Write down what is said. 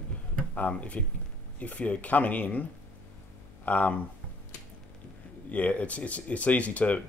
If you're coming in, yeah, it's easy to